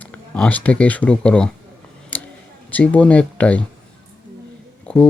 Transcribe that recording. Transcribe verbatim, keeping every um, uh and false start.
আজ থেকেই শুরু করো। জীবন একটাই, খুব।